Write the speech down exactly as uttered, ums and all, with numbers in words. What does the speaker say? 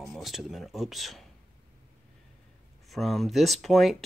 Almost to the middle. Oops. From this point